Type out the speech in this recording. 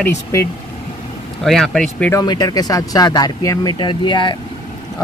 Speed और यहाँ पर स्पीडोमीटर के साथ साथ RPM metre दिया है।